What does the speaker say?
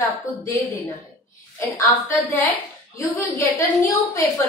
आपको दे देना है। And after that you will get a new paper.